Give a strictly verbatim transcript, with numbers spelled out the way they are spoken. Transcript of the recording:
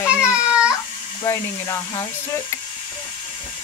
Raining, raining in our house, look.